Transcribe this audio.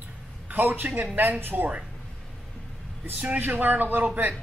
Coaching and mentoring. As soon as you learn a little bit,